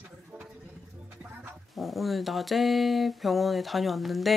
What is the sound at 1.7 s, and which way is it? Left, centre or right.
Mantra, centre.